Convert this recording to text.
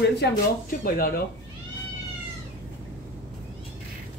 Đến xem được không? Trước 7 giờ đâu?